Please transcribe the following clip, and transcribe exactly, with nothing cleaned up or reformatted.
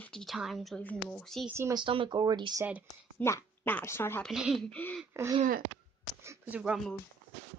Fifty times or even more. See, see, my stomach already said, nah, nah, it's not happening. Because it rumbled.